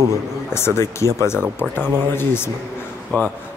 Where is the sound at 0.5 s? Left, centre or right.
Left.